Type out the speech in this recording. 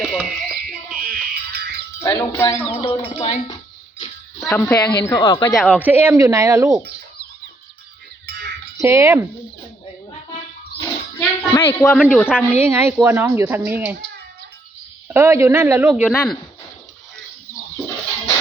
ไปลงไปหนูเดินลงไป คำแพงเห็นเขาออกก็อยากออกเชเอมอยู่ไหนล่ะลูก เชม ไม่กลัวมันอยู่ทางนี้ไง กลัวน้องอยู่ทางนี้ไง เอออยู่นั่นแหละลูกอยู่นั่น